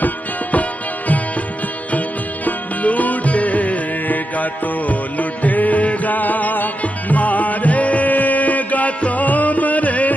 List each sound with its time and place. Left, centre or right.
0.0 s music: left